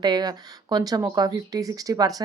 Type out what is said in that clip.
కొంచెం ఒక 50-60%